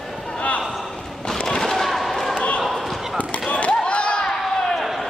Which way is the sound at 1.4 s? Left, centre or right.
Centre.